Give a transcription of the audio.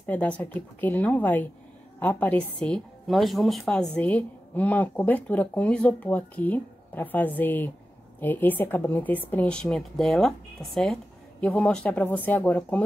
Pedaço aqui, porque ele não vai aparecer. Nós vamos fazer uma cobertura com isopor aqui, para fazer esse acabamento, esse preenchimento dela, tá certo? E eu vou mostrar pra você agora como